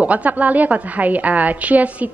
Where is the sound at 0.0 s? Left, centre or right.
Right.